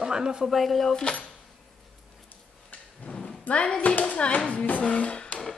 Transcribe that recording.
Auch einmal vorbeigelaufen. Meine lieben kleinen Süßen.